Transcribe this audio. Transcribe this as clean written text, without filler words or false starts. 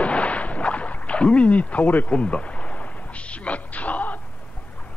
海に倒れ込んだ。しまった。